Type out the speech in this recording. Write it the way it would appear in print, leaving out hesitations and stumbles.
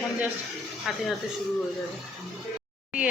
এখন জাস্ট হাতে হাতে শুরু হয়ে যাবে।